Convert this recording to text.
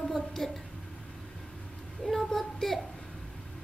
登って登って。